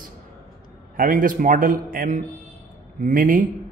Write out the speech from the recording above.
Having this model M Mini.